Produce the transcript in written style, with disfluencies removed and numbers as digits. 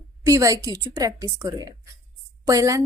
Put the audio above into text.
PYQची practice करूयात. पहिल्यांदा.